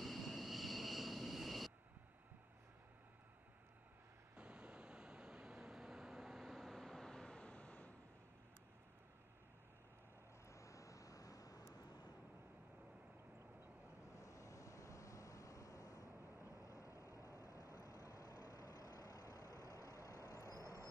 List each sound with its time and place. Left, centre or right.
0.0 s vehicle: centre
4.4 s vehicle: centre
10.5 s vehicle: left
14.1 s vehicle: left